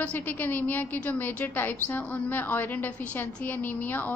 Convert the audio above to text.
microcytic anaemia की जो major types हैं उनमें iron deficiency anaemia और